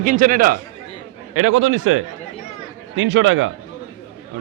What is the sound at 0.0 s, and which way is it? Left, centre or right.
Speech, right.